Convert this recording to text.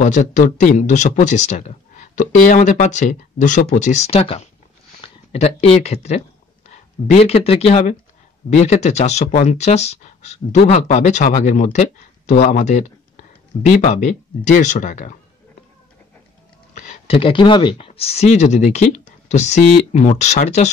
75 3 225 টাকা। তো এ আমাদের পাচ্ছে 225 টাকা। এটা এর ক্ষেত্রে। বি এর ক্ষেত্রে কি হবে? বি এর ক্ষেত্রে 450 দু ভাগ পাবে 6 ভাগের মধ্যে, তো আমাদের বি পাবে 150 টাকা। ঠিক একইভাবে সি যদি দেখি, তো সি মোট 450।